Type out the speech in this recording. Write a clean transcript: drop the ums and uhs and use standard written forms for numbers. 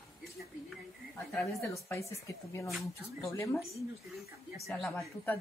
A través de los países que tuvieron muchos problemas, o sea, la batuta.